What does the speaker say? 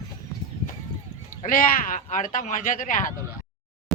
અલે, અડતા મજા તો રહ્યા તો લે.